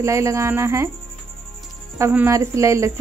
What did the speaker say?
सिलाई लगाना है। अब हमारी सिलाई लग